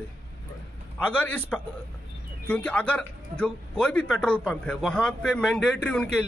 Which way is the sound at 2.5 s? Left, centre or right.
Centre.